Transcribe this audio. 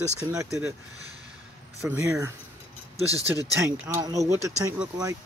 Disconnected it from here. This is to the tank. I don't know what the tank looked like.